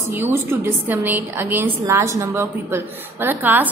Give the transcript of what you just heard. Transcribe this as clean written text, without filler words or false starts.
Used to discriminate against large number of people. मतलब cast.